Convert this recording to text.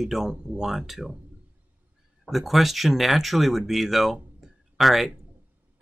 Don't want to. The question naturally would be, though, all right,